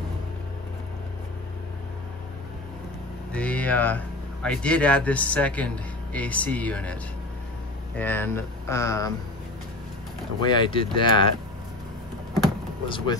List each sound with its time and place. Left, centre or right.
3.3 s speech: centre
10.4 s speech: centre
12.8 s speech: centre